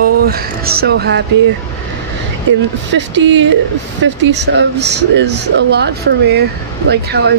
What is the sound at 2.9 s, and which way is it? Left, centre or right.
Speech, right.